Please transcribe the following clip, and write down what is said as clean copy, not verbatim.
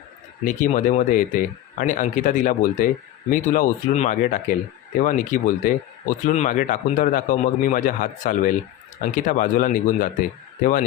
निकी मध्ये मध्ये येते आणि अंकिता तिला बोलते, मी तुला उचलून मागे टाकेल. तेव्हा निकी बोलते, उचलून मागे टाकून तर दाखव, मग मी माझे हात चालवेल. अंकिता बाजूला निघून जाते. तेव्हा.